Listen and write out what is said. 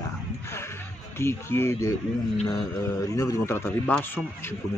Anni. Ti chiede un rinnovo di contratto al ribasso, 5